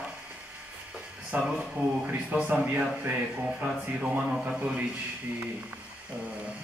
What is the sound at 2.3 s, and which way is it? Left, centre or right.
Speech, right.